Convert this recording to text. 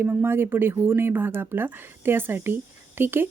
मग मागे पुढे होऊ नये भाग आपला, त्यासाठी. ठीक आहे.